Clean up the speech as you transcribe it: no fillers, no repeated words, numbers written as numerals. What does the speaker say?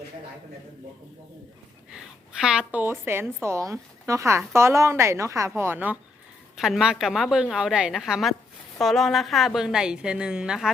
ค่าโต120,000เนาะค่ะต่อรองได้เนาะค่ะพ่อเนาะ ขันมากกับมาเบิงเอาได้นะคะ มาต่อรองราคาเบิงได้อีกเทื่อนึงนะคะ